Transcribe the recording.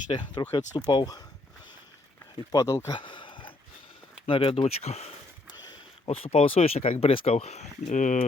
Трохи відступав від падалка на рядочку. Отступав від соняшника, як бризкав.